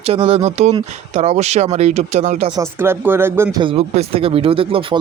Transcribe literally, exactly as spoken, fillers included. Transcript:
চ্যানেলে নতুন, তারা অবশ্যই আমার ইউটিউব চ্যানেলটা সাবস্ক্রাইব করে রাখবেন। ফেসবুক পেজ থেকে ভিডিও দেখলে ফলো।